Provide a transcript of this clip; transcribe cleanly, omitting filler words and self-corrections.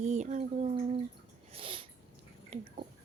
아이고. 그리고.